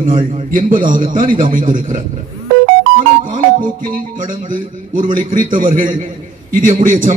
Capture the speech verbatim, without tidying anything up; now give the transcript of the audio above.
நாள் என்பதாகத்தான் இது அமைந்திருக்கிறது. ஆனால் காலப்போக்கில் கடந்து ஒருவரை கிறித்தவர்கள் இது நம்முடைய.